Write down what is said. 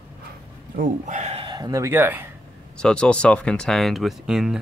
Ooh, and there we go. So it's all self-contained within